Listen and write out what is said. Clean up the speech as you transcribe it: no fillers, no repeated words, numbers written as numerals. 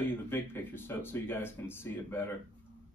You the big picture so you guys can see it better.